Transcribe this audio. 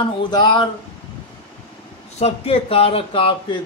उदार सबके कारक आपके।